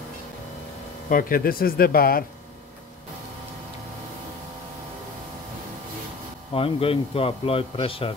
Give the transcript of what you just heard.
Okay, this is the bar. I'm going to apply pressure.